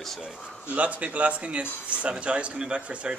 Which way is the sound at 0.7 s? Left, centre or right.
Right.